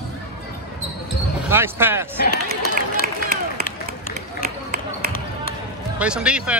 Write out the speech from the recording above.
Nice pass. Play some defense.